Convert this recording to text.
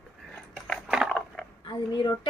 అది నీ రొట్టె.